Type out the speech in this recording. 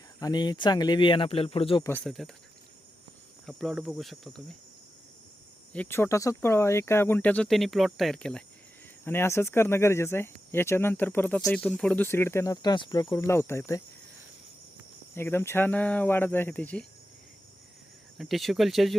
आणि चांगले बियाणं आपल्याला पुढे जोपासतात येतात. हा प्लॉट बघू शकता तुम्ही, एक छोटासाच एका गुंठ्याचा त्यांनी प्लॉट तयार केला आहे आणि असंच करणं गरजेचं आहे. याच्यानंतर परत आता इथून पुढं दुसरीकडे त्यांना ट्रान्सफर करून लावता येतं. एकदम छान वाढत आहे त्याची. आणि टिश्यू कल्चरची.